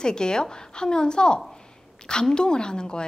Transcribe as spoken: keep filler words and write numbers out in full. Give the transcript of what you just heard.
색이에요? 하면서 감동을 하는 거예요.